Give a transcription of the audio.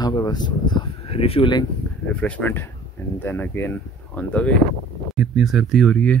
यहाँ पर बस थोड़ा सा refuelling, refreshment and then again on the way. इतनी सर्दी हो रही है।